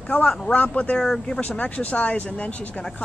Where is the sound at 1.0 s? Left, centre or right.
Centre.